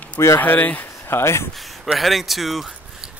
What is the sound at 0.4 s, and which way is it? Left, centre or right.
Speech, left.